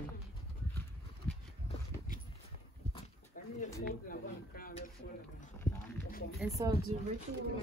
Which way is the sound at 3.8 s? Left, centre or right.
Left.